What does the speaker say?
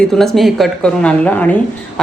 तिथूनच मी हे कट करून आणलं आणि.